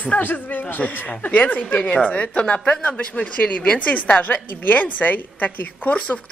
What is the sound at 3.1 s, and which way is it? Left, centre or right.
A woman's voice, left.